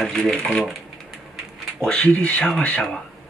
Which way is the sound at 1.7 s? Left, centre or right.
Centre.